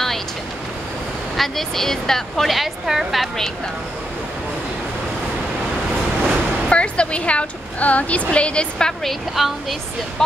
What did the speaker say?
It. And this is the polyester fabric. First, we have to display this fabric on this.